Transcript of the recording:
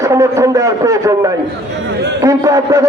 সমর্থন দেওয়ার প্রয়োজন নাই, কিন্তু আপনাদের।